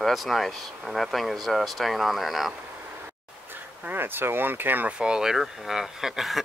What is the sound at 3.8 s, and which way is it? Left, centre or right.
Speech, right.